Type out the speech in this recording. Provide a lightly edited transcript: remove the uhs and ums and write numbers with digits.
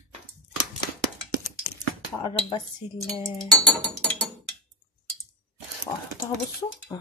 هقرب بس واحطها. بصوا.